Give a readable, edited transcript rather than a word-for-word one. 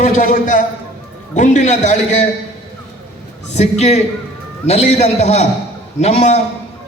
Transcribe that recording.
ಗುಂಡಿನ ದಾಳಿಗೆ ಸಿಕ್ಕಿ ನಲುಗಿದಂತಹ ನಮ್ಮ.